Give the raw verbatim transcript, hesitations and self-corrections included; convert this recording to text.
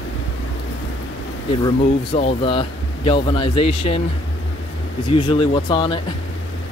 It removes all the galvanization, is usually what's on it.